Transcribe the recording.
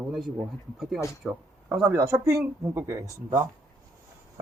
보내시고 하여튼 파이팅 하십시오. 감사합니다. 쇼핑 중독되겠습니다.